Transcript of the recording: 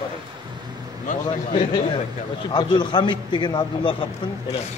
Одан кейін Абдул Хамид деген Абдул Вахабтың.